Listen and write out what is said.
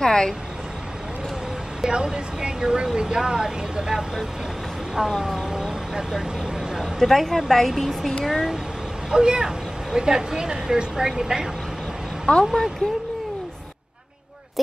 Okay. The oldest kangaroo we got is about 13. Oh. About 13 years old. Do they have babies here? Oh, yeah. We got 10 up there pregnant now. Oh, my goodness.